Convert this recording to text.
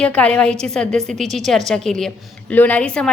कार्यवाहीची सद्यस्थितीची चर्चा केली आहे. लोणारी समाज.